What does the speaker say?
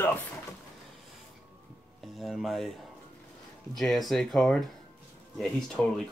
Stuff. And my JSA card. Yeah, he's totally.